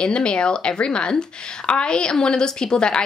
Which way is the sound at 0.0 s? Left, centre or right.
Left.